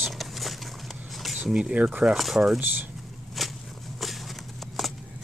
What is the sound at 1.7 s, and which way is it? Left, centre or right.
Speech, right.